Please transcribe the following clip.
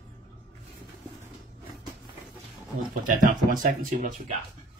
We'll put that down for 1 second and see what else we got.